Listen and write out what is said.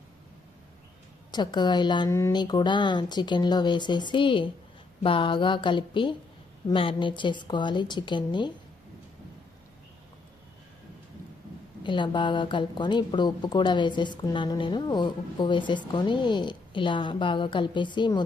చక్కగా ఇలా అన్నీ కూడా చికెన్లో వేసేసి బాగా కలిపి మ్యారినేట్ చేసుకోవాలి చికెన్ని. ఇలా బాగా కలుపుకొని ఇప్పుడు ఉప్పు కూడా వేసేసుకున్నాను నేను. ఉప్పు వేసేసుకొని ఇలా బాగా కలిపేసి.